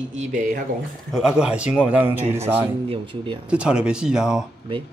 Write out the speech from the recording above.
伊袂遐讲。好，啊，阁海星我嘛当用手咧杀。海星用手掠。这插著袂死啦吼。袂。